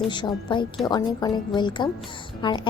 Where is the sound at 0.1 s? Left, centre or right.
Centre.